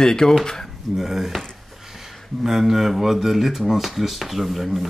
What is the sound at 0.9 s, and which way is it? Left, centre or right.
Speech, centre.